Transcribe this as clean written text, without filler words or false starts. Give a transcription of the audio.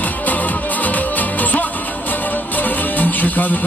Çıkar.